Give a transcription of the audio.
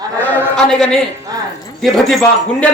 అనగని దిబ దిబ గుండె.